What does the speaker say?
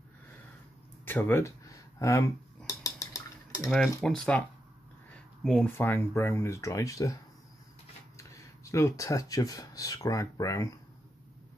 Covered. And then once that Mournfang Brown is dry, just a little touch of Skrag Brown.